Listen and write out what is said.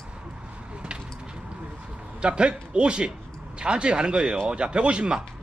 자, 150. 천천히 가는 거예요. 자, 150만.